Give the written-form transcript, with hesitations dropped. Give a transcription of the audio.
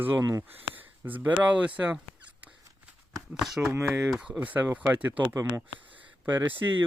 Сезону збиралося, що ми в себе в хаті топимо, пересію.